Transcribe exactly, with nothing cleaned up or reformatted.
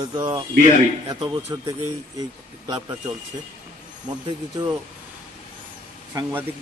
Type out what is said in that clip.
তো বিহারি। এত বছর থেকেই এই ক্লাবটা চলছে। মধ্যে কিছু সাংবাদিক।